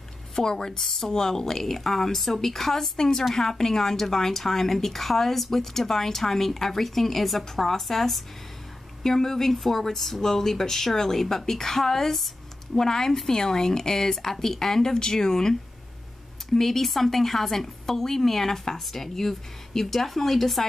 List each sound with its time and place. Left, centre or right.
0.4 s a woman's voice: centre
16.5 s a woman's voice: centre